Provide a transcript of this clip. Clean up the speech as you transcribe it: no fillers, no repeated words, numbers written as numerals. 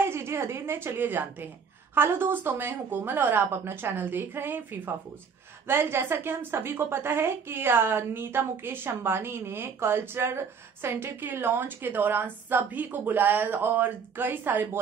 है जीजी हदीद ने, चलिए जानते हैं। हेलो दोस्तों, मैं हूं कोमल और आप अपना चैनल देख रहे हैं फीफा फूज। वेल, जैसा कि हम सभी को पता है कि नीता मुकेश अंबानी ने कल्चरल सेंटर के लॉन्च के दौरान सभी को बुलाया और कई सारे।